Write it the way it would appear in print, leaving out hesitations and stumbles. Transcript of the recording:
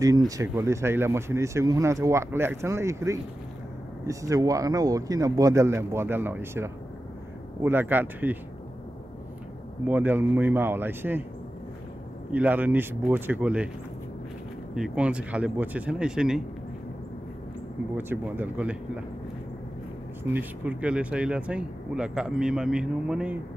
दिन छेकोले साइला मसिन इसे उहना चाहिँ वाक ल्याक्छन् ल इख्री। इसे चाहिँ वाक न हो किन बदल बदल न हो इसे र। उला काठ बदल मुइमा होला इसे। इला र निस बोचेकोले। यी क्वाङचे खाले बोचे छैन इसे नि। बोचे बदलकोले ल। निस पुर्केले साइला चाहिँ उला का मिमा मिहनु मने।